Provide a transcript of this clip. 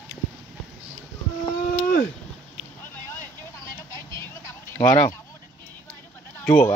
Ngon không? Chua.